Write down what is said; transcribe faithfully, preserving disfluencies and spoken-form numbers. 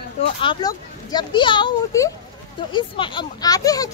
तो आप लोग जब भी आओ ऊटी तो इस आते हैं।